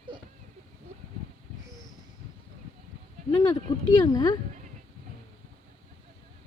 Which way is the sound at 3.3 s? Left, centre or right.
Centre.